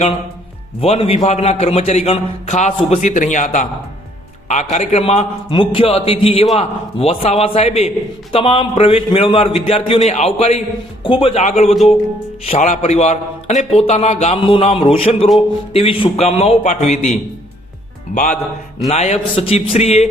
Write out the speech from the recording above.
One વિભાગના કર્મચારીગણ ખાસ ઉપસ્થિત રહ્યા હતા. આ કાર્યક્રમમાં મુખ્ય અતિથિ એવા વસાવા સાહેબે તમામ પ્રવેશ મેળવનાર વિદ્યાર્થીઓને આવકારી ખૂબ જ આગળ વધો, શાળા પરિવાર અને પોતાના ગામનું નામ રોશન કરો તેવી શુભકામનાઓ પાઠવી હતી. બાદ નાયબ સચિવશ્રીએ.